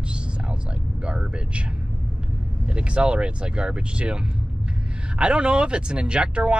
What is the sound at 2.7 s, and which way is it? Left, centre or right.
Speech, right.